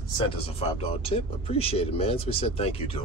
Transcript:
Sent us a $5 tip. Appreciate it, man. So we said thank you to him.